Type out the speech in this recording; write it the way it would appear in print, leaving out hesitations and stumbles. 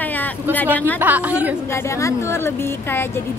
Kayak nggak ada yang ngatur, nggak ada yang ngatur, lebih kayak jadi.